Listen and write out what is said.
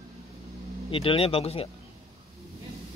Idlenya bagus nggak?